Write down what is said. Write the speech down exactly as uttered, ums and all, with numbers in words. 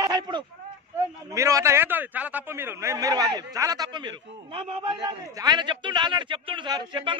ఇప్పుడు మీరు అట్లా ఏంటో చాలా తప్పు మీరు మీరు అది చాలా తప్పు మీరు. ఆయన చెప్తుండు, ఆల్రెడీ చెప్తుండు సార్, చెప్పంగా.